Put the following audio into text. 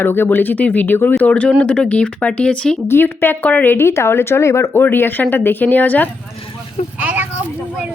আর ওকে বলেছি তুই ভিডিও করবি, তোর জন্য দুটো গিফট পাঠিয়েছি। গিফট প্যাক করা রেডি, তাহলে চলো এবার ওর রিয়াকশনটা দেখে নেওয়া যাক।